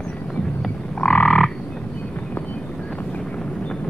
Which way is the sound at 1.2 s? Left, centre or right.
Centre.